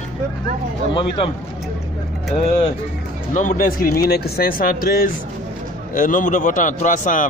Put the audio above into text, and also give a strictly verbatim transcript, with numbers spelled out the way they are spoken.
Moom itam nombre d'inscrits mi ngi nekk cinq cent treize, nombre de votants trois cent.